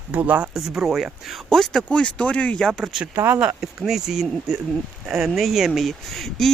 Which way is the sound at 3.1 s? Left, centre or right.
Right.